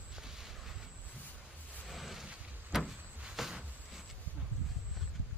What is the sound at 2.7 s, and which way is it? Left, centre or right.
Vehicle, centre.